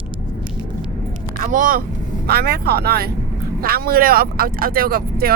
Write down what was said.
อาโมมาแม่ขอหน่อย ล้างมือเร็วเอาเจลกับเจล